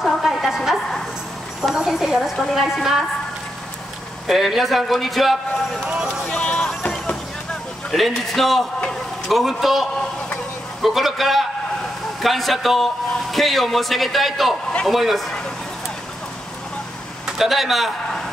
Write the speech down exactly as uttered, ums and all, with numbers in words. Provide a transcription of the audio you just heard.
紹介いたします。近藤先生、よろしくお願いします。えー、皆さんこんにちは。連日のご奮闘、心から感謝と敬意を申し上げたいと思います。ただいま。